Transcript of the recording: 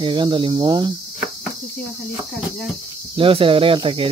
Agregando limón. Esto sí va a salir calidad. Luego se le agrega el taquerío.